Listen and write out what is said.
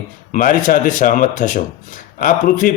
મારી સાથે સહમત થશો. આ પૃથ્વી.